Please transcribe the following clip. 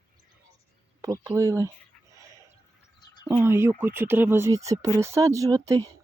Поплили. Ой, юку цю треба звідси пересаджувати.